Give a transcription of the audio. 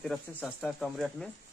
तरफ से सस्ता कम रेट में।